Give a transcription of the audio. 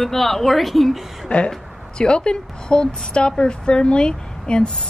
It's not working. To open, hold stopper firmly and